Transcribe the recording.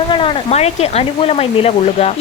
ങ്ങളാണ് മഴയ്ക്ക് അനുകൂലമായി നിലകൊള്ളുക.